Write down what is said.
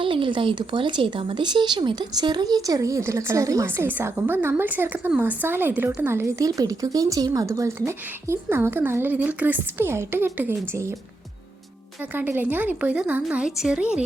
അല്ലെങ്കിൽ ഇതാ ഇതുപോലെ ചെയ്താൽ മതി. ശേഷം ഇത് ചെറിയ ചെറിയ ഇതിലൊക്കെ ചെറിയ സൈസ് ആകുമ്പോൾ നമ്മൾ ചേർക്കുന്ന മസാല ഇതിലോട്ട് നല്ല രീതിയിൽ പിടിക്കുകയും ചെയ്യും. അതുപോലെ തന്നെ ഇത് നമുക്ക് നല്ല രീതിയിൽ ക്രിസ്പി ആയിട്ട് കിട്ടുകയും ചെയ്യും. കണ്ടില്ലേ, ഞാനിപ്പോൾ ഇത് നന്നായി ചെറിയ